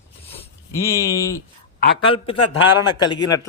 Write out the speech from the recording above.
ఈ అకల్పిత ధారణ కలిగినట్లు.